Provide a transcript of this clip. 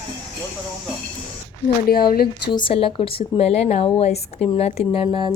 ನೋಡಿ, ಅವಳಿಗೆ ಜ್ಯೂಸ್ ಎಲ್ಲ ಕುಡಿಸಿದ್ಮೇಲೆ ನಾವು ಐಸ್ ಕ್ರೀಮ್ನ ತಿನ್ನೋಣ.